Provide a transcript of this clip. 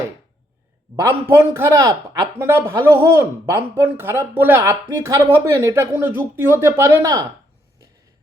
বামফ্রন্ট খারাপ, আপনারা ভালো হন। বামফ্রন্ট খারাপ বলে আপনি খারাপ হবেন, এটা কোনো যুক্তি হতে পারে না।